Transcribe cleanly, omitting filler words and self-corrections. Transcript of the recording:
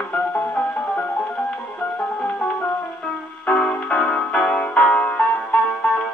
(no speech)